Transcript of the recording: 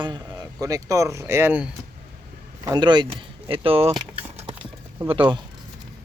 Connector. Ayan. Android. Ito. Ano ba to?